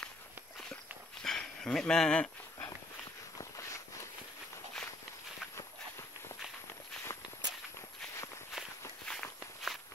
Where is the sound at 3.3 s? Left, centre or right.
Left.